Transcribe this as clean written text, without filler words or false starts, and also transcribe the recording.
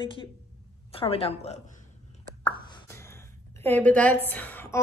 Cute? Comment down below. Okay, but that's all.